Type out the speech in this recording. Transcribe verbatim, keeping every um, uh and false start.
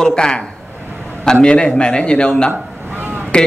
លការអត់មានទេមែនទេញាតិញោមណា?